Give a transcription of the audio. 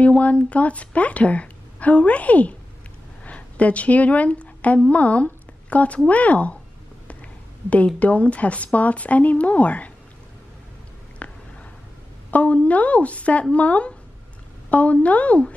Everyone got better. Hooray! The children and Mom got well. They don't have spots anymore. "Oh no," said Mom. "Oh no,"